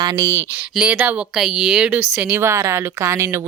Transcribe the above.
కానీ లేదా ఒక 7 శనివారాలు కానీ నువ్వు.